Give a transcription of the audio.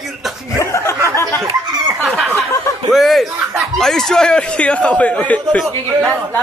Wait, are you sure you're here? Wait, wait, wait.